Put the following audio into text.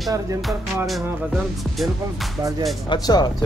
जंतर खा रहे हैं, हाँ, वजन बिल्कुल बढ़ जाएगा। अच्छा।